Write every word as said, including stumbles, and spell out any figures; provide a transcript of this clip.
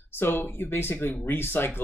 So you basically recycle.